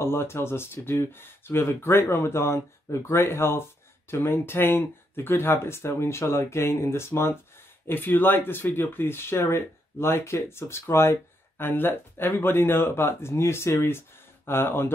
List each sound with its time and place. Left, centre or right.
0.0 s speech: left